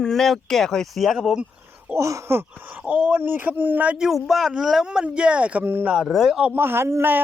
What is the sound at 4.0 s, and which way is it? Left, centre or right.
Speech, centre.